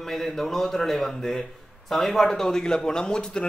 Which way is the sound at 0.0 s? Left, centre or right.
Centre.